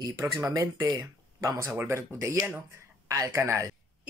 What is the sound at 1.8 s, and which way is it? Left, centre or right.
Speech, right.